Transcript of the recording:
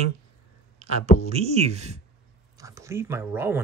I believe my raw one.